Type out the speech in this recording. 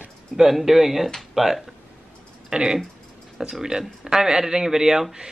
than doing it, but anyway, that's what we did. I'm editing a video.